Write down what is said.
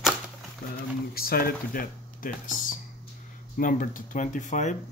But I'm excited to get this. Number to 25.